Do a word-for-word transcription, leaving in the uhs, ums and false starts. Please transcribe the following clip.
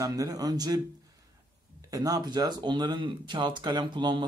Önce e, ne yapacağız? Onların kağıt kalem kullanması.